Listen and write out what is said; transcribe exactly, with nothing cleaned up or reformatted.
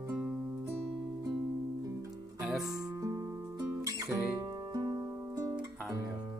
F، K، عمیق.